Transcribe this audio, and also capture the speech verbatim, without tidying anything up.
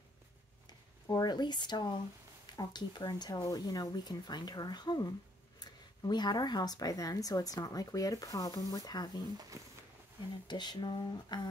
Or at least I'll, I'll keep her until, you know, we can find her a home. And we had our house by then, so it's not like we had a problem with having an additional, um,